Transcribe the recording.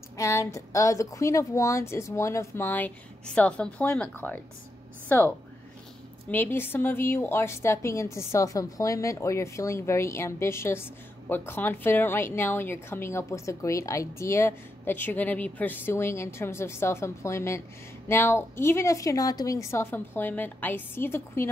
And the Queen of Wands is one of my self-employment cards. So maybe some of you are stepping into self-employment, or you're feeling very ambitious or confident right now, and you're coming up with a great idea that you're going to be pursuing in terms of self-employment. Now, even if you're not doing self-employment, I see the Queen